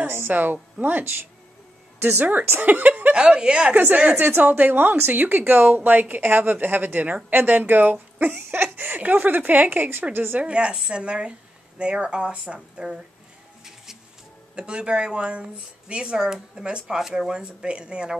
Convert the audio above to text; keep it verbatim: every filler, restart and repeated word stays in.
So lunch, dessert. Oh yeah, dessert. Because it's it's all day long. So you could go like have a have a dinner and then go go for the pancakes for dessert. Yes, and they're they are awesome. They're the blueberry ones. These are the most popular ones, the banana.